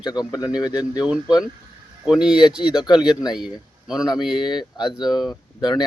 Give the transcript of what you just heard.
कंपनीला निवेदन देऊन पण कोणी याची दखल घेत नाही आहे, म्हणून आम्ही हे आज धरणे.